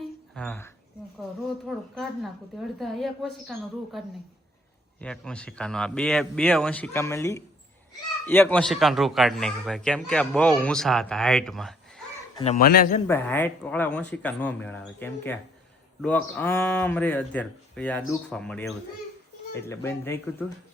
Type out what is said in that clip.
હા. રૂ થોડુંક કાઢ નાખું તે અડધા એક ઓશિકાનો રૂ કાઢ નાખ. એક ઓશિકાનો, આ બે બે ઓશિકા મેલી, એક ઓશિકાનો રૂ કાઢી નાખ્યું ભાઈ, કેમ કે આ બહુ ઊંચા હતા હાઈટમાં અને મને છે ને ભાઈ હાઈટ વાળા ઓશિકા ન મેળાવે, કેમ કે ડોક આમ રે અત્યારે, પછી આ દુખવા મળે એવું થાય, એટલે બંધ રાખ્યું હતું.